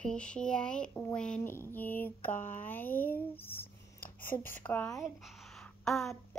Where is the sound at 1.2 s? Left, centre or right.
Centre.